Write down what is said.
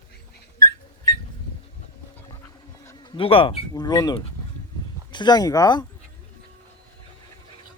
누가? 우리 로눌. 추장이가?